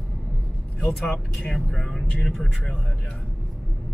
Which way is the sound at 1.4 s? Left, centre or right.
Centre.